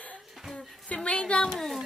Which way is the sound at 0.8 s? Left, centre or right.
Left.